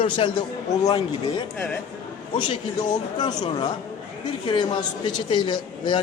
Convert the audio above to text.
Görselde olan gibi. Evet. O şekilde olduktan sonra bir kere mahsus peçeteyle veya